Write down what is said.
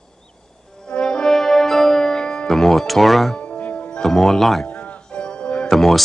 The more Torah, the more life. The more